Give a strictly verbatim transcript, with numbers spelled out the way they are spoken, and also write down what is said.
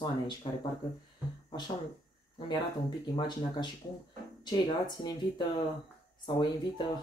Aici care parcă așa îmi arată un pic imaginea ca și cum ceilalți îl invită sau o invită.